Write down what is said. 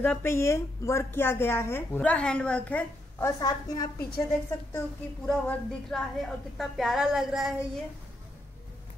जगह पे ये वर्क किया गया है, पूरा हैंड वर्क है। और साथ में आप पीछे देख सकते हो कि पूरा वर्क दिख रहा है और कितना प्यारा लग रहा है ये।